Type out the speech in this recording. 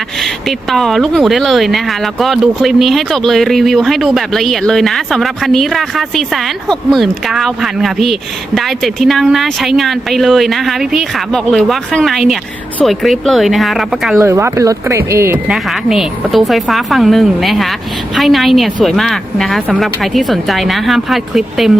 ติดต่อลูกหมูได้เลยนะคะ แล้วก็ดูคลิปนี้ให้จบเลยรีวิวให้ดูแบบละเอียดเลยนะสำหรับคันนี้ราคา 469,000 ค่ะพี่ได้7ที่นั่งน่าใช้งานไปเลยนะคะ พี่ๆค่ะบอกเลยว่าข้างในเนี่ยสวยกริบเลยนะคะ รับประกันเลยว่าเป็นรถเกรด A นะคะนี่ประตูไฟฟ้าฝั่งหนึ่งนะคะ ภายในเนี่ยสวยมากนะคะสำหรับใครที่สนใจนะ ห้ามพลาดคลิปเต็ม